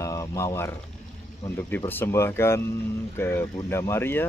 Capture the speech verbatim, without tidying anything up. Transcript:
Mawar untuk dipersembahkan ke Bunda Maria.